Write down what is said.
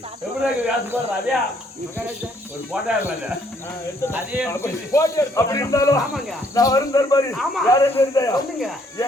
எப்படி வியாசம் போடுற அதே ஒரு போட்டா இல்ல. அப்படி இருந்தாலும் ஆமாங்க. நான் வரும் தர்பாரி யாரே தெரிந்தாயா? சொல்லுங்க.